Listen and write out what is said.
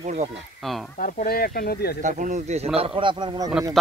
পড়বে আপনার। হ্যাঁ। তারপরে একটা নদী আছে, তারপর নদী আছে, তারপরে আপনার মনে করেন।